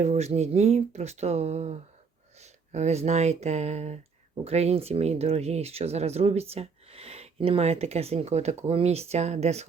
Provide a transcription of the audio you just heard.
Тривожні дні, просто ви знаєте, українці мої дорогі, що зараз робиться. І немає такесенького такого місця, де